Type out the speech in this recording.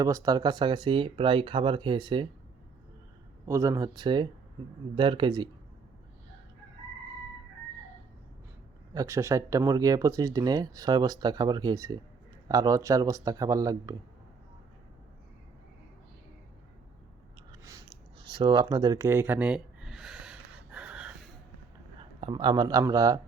বস্তার কাছাকাছি প্রায় খাবার খেয়েছে। ওজন হচ্ছে 1.5 কেজি। 160টা মুরগি 25 দিনে 6 বস্তা খাবার খেয়েছে, আরও 4 বস্তা খাবার লাগবে। সো আপনাদেরকে এখানে আমরা।